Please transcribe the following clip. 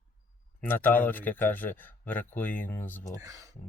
Наталочка каже, бракує йому збоку.